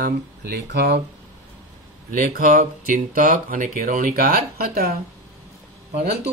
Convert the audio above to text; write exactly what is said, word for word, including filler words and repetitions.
લેખક લેખક ચિંતક અને કેળવણીકાર હતા. પરંતુ.